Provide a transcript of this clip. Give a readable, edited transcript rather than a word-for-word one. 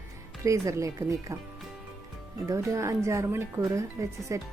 ഫ്രീസറിലേക്ക് നീക്കാം. ഇതൊരു 5-6 മണിക്കൂർ വെച്ച് സെറ്റ്.